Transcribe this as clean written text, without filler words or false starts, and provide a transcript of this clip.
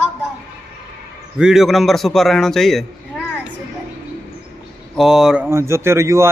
Video का number super रहना चाहिए। हाँ, सुपर। और जो तेरे यू।